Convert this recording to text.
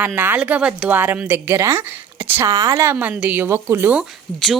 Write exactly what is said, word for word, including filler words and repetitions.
ఆ నాలుగవ ద్వారం దగ్గర చాలామంది యువకులు జూ.